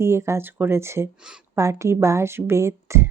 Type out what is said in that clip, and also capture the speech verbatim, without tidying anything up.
দিয়ে কাজ করেছে। পাটি, বাঁশ, বেত।